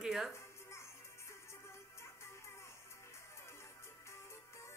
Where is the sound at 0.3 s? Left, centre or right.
Left.